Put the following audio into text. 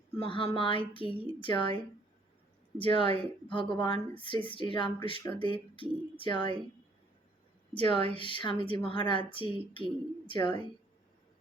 মহামায় কি জয়, জয় ভগবান শ্রী শ্রী রামকৃষ্ণদেব কি জয়, জয় স্বামীজি মহারাজ জি কি জয়।